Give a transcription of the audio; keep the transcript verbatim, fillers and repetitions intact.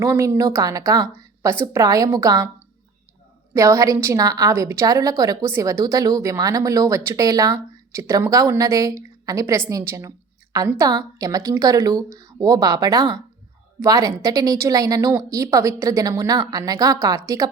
మిన్నూ కానక పశుప్రాయముగా వ్యవహరించిన ఆ వ్యభిచారుల కొరకు శివదూతలు విమానములో వచ్చుటేల? చిత్రముగా ఉన్నదే? అని ప్రశ్నించెను. అంత యమకింకరులు ఓ బాపడా! వారెంతటి నీచులైనను ఈ పవిత్ర దినమున అనగా కార్తీక.